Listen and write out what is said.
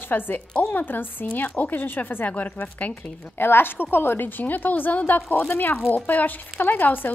Fazer ou uma trancinha ou o que a gente vai fazer agora que vai ficar incrível. Elástico coloridinho, eu tô usando da cor da minha roupa, eu acho que fica legal você